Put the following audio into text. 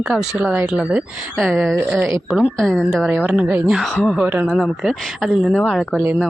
നമുക്ക് ആവശ്യമുള്ളതായിട്ടുള്ളത് എപ്പോഴും എന്താ പറയുക, ഒരെണ്ണം കഴിഞ്ഞാൽ ഒരെണ്ണം നമുക്ക് അതിൽ നിന്ന് വാഴക്കൊലയിൽ നിന്ന്.